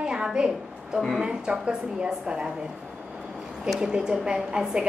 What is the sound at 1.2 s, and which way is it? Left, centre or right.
A woman's voice, centre.